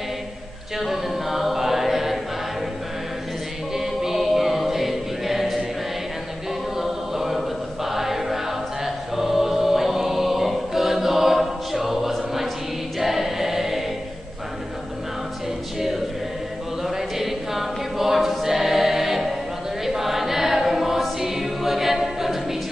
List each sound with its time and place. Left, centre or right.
0.7 s a capella: centre
3.7 s choir: centre
6.8 s choir: centre
16.8 s choir: centre